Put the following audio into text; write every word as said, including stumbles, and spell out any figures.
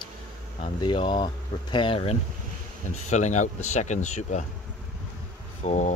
And they are repairing and filling out the second super for.